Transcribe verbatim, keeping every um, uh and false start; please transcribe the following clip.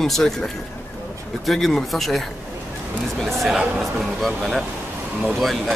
المستهلك الأخير. التاجر ما بيدفعش اي حاجة. بالنسبة للسلع، بالنسبة لموضوع الغلاء، الموضوع.